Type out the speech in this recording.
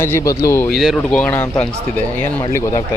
ಬದಲು ಇದೇ ರೂಟ್ಗೆ ಹೋಗೋಣ ಅಂತ ಅನಿಸ್ತಿದೆ. ಏನು ಮಾಡಲಿ ಗೊತ್ತಾಗ್ತಾ.